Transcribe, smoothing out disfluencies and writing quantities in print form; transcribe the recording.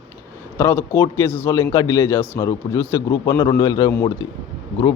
తర్వాత court cases వల్ల ఇంకా డిలే చేస్తున్నారు. ఇప్పుడు చూస్తే గ్రూప్ 1 2023ది, గ్రూప్